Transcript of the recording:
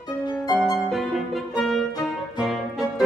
(no speech)